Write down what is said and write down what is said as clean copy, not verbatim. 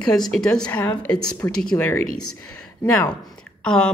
Because it does have its particularities. Now,